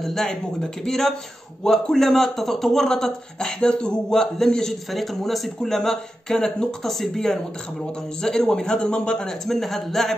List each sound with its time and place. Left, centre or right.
0.0 s speech: centre
9.5 s a man's voice: centre